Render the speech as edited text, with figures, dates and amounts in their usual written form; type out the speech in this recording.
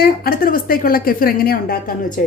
അടുത്ത ദിവസത്തേക്കുള്ള കെഫിർ എങ്ങനെയാണ് ഉണ്ടാക്കാന്ന് വെച്ച്.